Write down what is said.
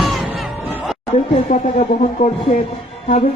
দেশের পতাকা বহন করছেন।